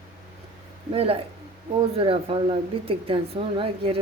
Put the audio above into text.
Böyle o zürafalar bittikten sonra geri.